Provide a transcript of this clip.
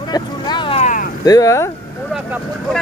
Una chulada. ¿Sí, verdad? Puro Acapulco.